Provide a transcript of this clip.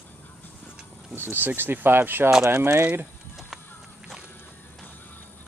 This is 65 shot I made.